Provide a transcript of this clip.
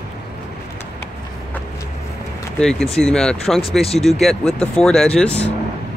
There you can see the amount of trunk space you do get with the Ford Edges.